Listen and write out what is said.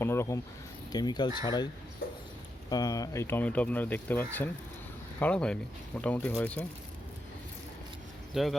কোনো রকম কেমিক্যাল ছাড়াই এই টমেটো আপনারা দেখতে পাচ্ছেন। খারাপ হয়নি, মোটামুটি হয়েছে। যাই হোক।